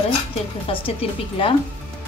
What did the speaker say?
திருப்பி ஃபஸ்ட்டு திருப்பிக்கலாம்.